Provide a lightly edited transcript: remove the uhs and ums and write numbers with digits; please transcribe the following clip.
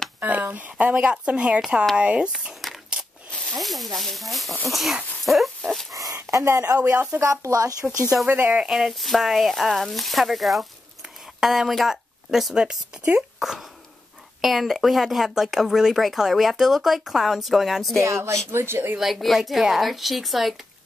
And then we got some hair ties. I didn't know you got hair ties. And then, oh, we also got blush, which is over there, and it's by CoverGirl. And then we got this lipstick. And we had to have, like, a really bright color. We have to look like clowns going on stage. Yeah, like, legitly. Like, we have to have, like, our cheeks, like,